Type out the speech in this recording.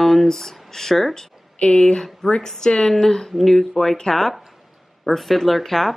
Jones shirt, a Brixton newsboy cap or fiddler cap.